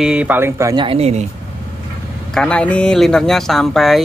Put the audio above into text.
Paling banyak ini nih. Karena ini linernya sampai